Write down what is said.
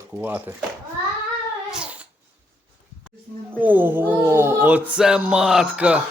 Кувати. Ого, оце матка!